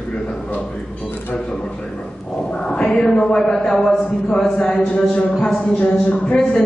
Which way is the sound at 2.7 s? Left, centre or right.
Centre.